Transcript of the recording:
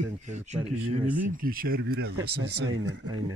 Çocuklar Çünkü üşümesin. yenileyim ki içeri biraz ısınsın. Aynen.